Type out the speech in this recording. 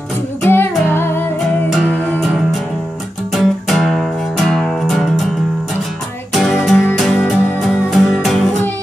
To get right. I can't wait.